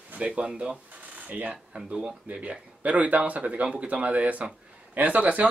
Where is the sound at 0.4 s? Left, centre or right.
Right.